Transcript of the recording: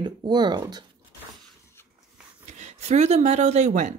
World. Through the meadow they went.